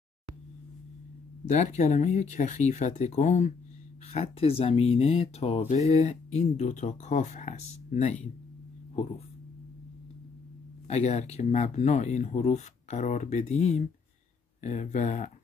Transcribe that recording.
در کلمه کخیفتکم خط زمینه تابع این دوتا کاف هست، نه این حروف. اگر که مبنا این حروف قرار بدیم و.